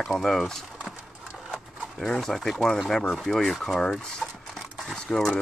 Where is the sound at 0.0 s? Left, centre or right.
Centre.